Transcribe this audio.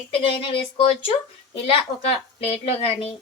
డైరెక్ట్గా అయినా వేసుకోవచ్చు, ఇలా ఒక ప్లేట్లో కానీ.